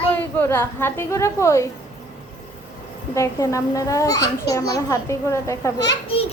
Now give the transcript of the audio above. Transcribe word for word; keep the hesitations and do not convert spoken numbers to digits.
কই গোড়া, হাতি ঘোড়া কই? দেখেন আপনারা, এখন সে আমার হাতি ঘোড়া দেখাবে।